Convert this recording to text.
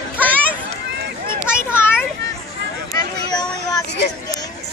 Because we played hard and we only lost 2 games.